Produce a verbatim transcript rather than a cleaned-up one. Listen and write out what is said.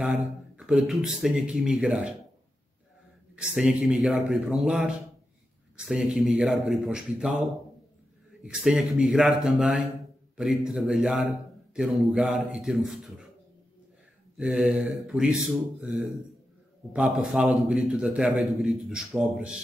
Que para tudo se tenha que emigrar. Que se tenha que emigrar para ir para um lar, que se tenha que emigrar para ir para o hospital e que se tenha que migrar também para ir trabalhar, ter um lugar e ter um futuro. Por isso, o Papa fala do grito da terra e do grito dos pobres.